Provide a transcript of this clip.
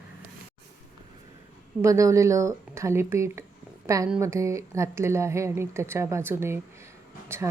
बनवलेलं थालीपीठ पॅनमध्ये घातलेलं आहे आणि त्याच्या बाजूने छान.